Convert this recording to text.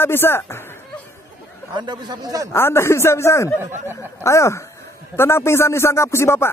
Bisa. Anda bisa pingsan. Anda bisa pingsan. Ayo. Tenang, pingsan disangkap ke si bapak.